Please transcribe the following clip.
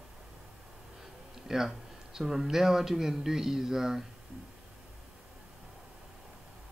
Yeah, so from there what you can do is